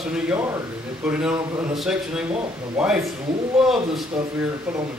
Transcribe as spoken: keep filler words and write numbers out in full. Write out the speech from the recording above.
In the yard, and they put it on, in a section they want. The wives love this stuff here to put on the